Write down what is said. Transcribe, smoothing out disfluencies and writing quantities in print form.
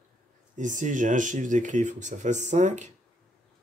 Ici, j'ai un chiffre d'écrit, il faut que ça fasse 5.